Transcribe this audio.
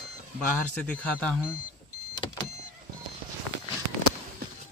बाहर से दिखाता हूँ।